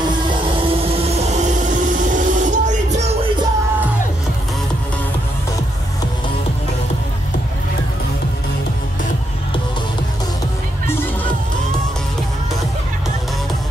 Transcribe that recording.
Party till we die!